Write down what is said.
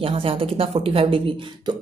यहाँ से यहाँ तक कितना 45 डिग्री। तो।